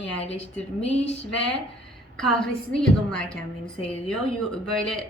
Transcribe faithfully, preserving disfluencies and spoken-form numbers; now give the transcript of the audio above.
Yerleştirmiş ve kahvesini yudumlarken beni seyrediyor. Böyle.